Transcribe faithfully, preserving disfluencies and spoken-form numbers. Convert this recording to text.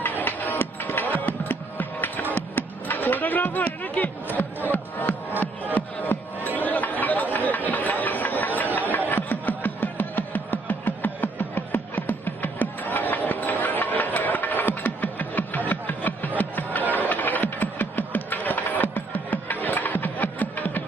Photographer వెనక్కి.